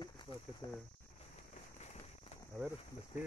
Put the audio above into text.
Para que te... A ver, despide.